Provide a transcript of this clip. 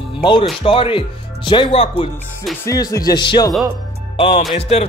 Motor started, JRock would seriously just shell up. Instead of